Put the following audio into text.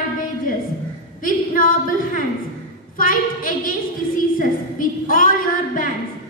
Garbages with noble hands. Fight against diseases with all your bands.